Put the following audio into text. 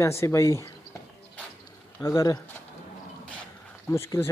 भैंसे भाई अगर मुश्किल से।